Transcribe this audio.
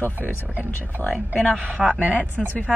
Food, so we're getting Chick-fil-A. Been a hot minute since we've had